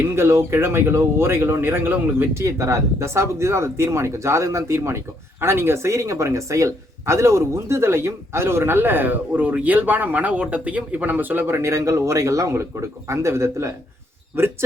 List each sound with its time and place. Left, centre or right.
0.2 s speech: right